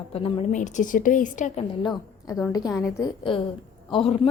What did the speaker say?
അപ്പോൾ നമ്മൾ മേടിച്ച് വെച്ചിട്ട് വേസ്റ്റ് ആക്കണ്ടല്ലോ. അതുകൊണ്ട് ഞാനിത് ഓർമ്മ.